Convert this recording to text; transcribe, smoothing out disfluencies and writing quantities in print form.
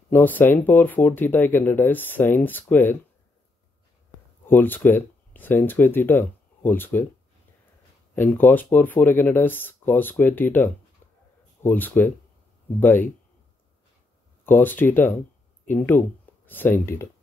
Now sine power 4 theta I can write as sine square whole square, sine square theta whole square, and cos power 4 I can write as cos square theta whole square by cos theta into sin theta.